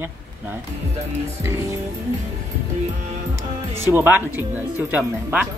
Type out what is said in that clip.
Nhé. Đấy. Super bass là chỉnh là siêu trầm này, bass.